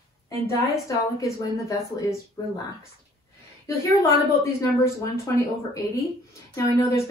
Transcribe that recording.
And diastolic is when the vessel is relaxed. You'll hear a lot about these numbers, 120 over 80. Now I know there's